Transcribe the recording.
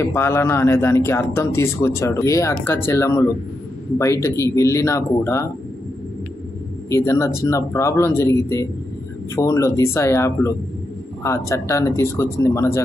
పాలన అనే దానికి అర్థం తీసుకొచ్చాడు. ఏ అక్క చెల్లెమ్మలు బయటకి వెళ్ళినా కూడా ఏదన్నా చిన్న ప్రాబ్లం జరిగితే ఫోన్లో దిశ యాప్లో ఆ చట్టాన్ని తీసుకొచ్చింది మన.